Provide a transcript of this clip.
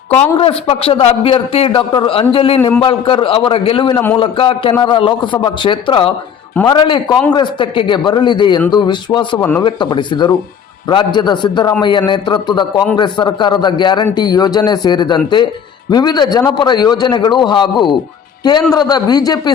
ಕಾಂಗ್ರೆಸ್ ಪಕ್ಷದ ಅಭ್ಯರ್ಥಿ ಡಾಕ್ಟರ್ ಅಂಜಲಿ ನಿಂಬಾಳ್ಕರ್ ಅವರ ಗೆಲುವಿನ ಮೂಲಕ ಕೆನರಾ ಲೋಕಸಭಾ ಕ್ಷೇತ್ರ ಮರಳಿ ಕಾಂಗ್ರೆಸ್ ತೆಕ್ಕೆಗೆ ಬರಲಿದೆ ಎಂದು ವಿಶ್ವಾಸವನ್ನು ವ್ಯಕ್ತಪಡಿಸಿದರು. ರಾಜ್ಯದ ಸಿದ್ದರಾಮಯ್ಯ ನೇತೃತ್ವದ ಕಾಂಗ್ರೆಸ್ ಸರ್ಕಾರದ ಗ್ಯಾರಂಟಿ ಯೋಜನೆ ಸೇರಿದಂತೆ ವಿವಿಧ ಜನಪರ ಯೋಜನೆಗಳು ಹಾಗೂ ಕೇಂದ್ರದ ಬಿಜೆಪಿ.